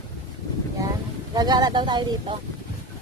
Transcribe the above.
Yan. Gagala daw tayo dito.